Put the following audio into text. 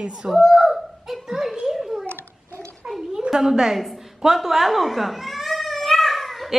Isso. Eu tô lindo. Eu tô lindo. Dando 10. Quanto é, Luca?